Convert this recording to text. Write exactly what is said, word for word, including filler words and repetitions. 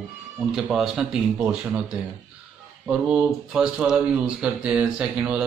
उनके पास ना तीन पोर्शन होते हैं और वो फर्स्ट वाला भी यूज़ करते हैं, सेकंड वाला।